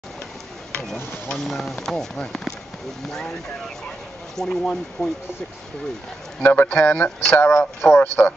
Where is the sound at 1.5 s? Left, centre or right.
Centre.